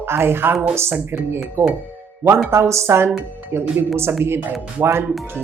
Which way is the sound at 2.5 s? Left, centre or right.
Right.